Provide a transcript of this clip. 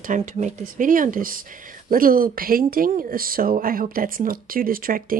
Time to make this video and this little painting, so I hope that's not too distracting.